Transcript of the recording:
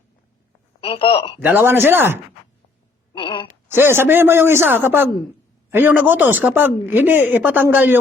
Po. Dalawa na sila. Mm. Sabihin mo yung isa kapag, ay yung nagutos, kapag hindi ipatanggal yung